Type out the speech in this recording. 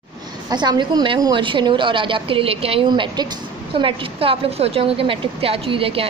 अस्सलाम वालेकुम, मैं हूं अर्शा नूर और आज आपके लिए लेके आई हूँ मैट्रिक्स। तो मैट्रिक्स का आप लोग सोचोगे कि मैट्रिक्स क्या चीज़ है क्या।